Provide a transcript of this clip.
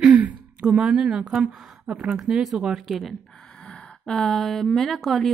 Գումարն էլ անգամ ապրանքներս ուղարկել են։ Մենակ.